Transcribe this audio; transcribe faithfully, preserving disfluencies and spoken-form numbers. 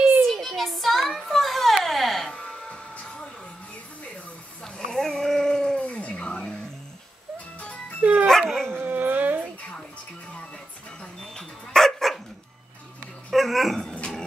Singing a song for her. Totally near the middle. Encourage good habits by making.